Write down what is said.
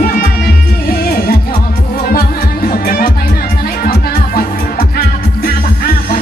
อยากยอมผู้บ่าวหายตกแต่พอไปน้ำตะไลของกาบ่อยบักฮาบักฮาบักฮาบ่อย